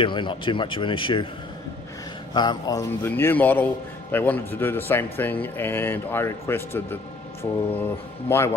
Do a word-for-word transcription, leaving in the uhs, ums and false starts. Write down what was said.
Generally not too much of an issue. Um, on the new model, they wanted to do the same thing, and I requested that for my one.